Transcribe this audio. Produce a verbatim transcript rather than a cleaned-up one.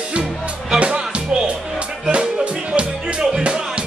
You, I rise for. Lifting up the people and you know we ride.